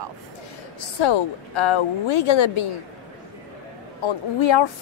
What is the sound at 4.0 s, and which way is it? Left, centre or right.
Speech, left.